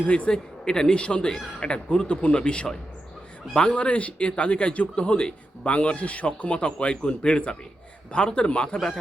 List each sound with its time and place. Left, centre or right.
0.0 s a man's voice: left
0.3 s a man's voice: centre